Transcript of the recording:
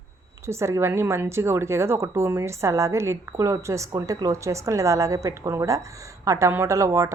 చూసారు, ఇవన్నీ మంచిగా ఉడికాయి కదా. ఒక 2 మినిట్స్ అలాగే లిడ్ క్లోజ్ చేసుకుంటే క్లోజ్ చేసుకొని, లేదా అలాగే పెట్టుకొని కూడా ఆ టమోటాలో వాటర్.